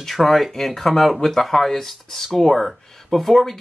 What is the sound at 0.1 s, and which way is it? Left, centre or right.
Speech, centre.